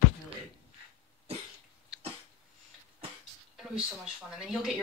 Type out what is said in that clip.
Really. It'll be so much fun, and then you'll get your.